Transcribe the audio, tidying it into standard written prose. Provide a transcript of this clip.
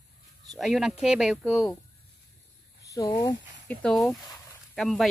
So, ayun ang kebaw ko. So, ito, kambay.